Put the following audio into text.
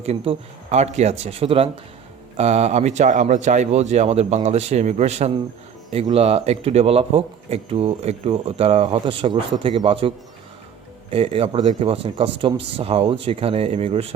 কিন্তু আটকে আছে। সুতরাং আমরা চাইবো যে আমাদের বাংলাদেশে ইমিগ্রেশন এগুলা একটু ডেভেলপ হোক, একটু একটু তারা হতাশাগ্রস্ত থেকে বাঁচুক। আপনারা দেখতে পাচ্ছেন কাস্টমস হাউস, এখানে ইমিগ্রেশন।